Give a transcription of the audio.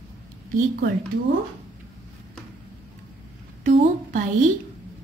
Equal to 2 pi.